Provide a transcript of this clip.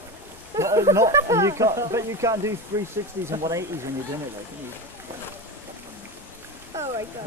Not, and you can't, but you can't do 360s and 180s when you're doing it, though, can you? Oh my god.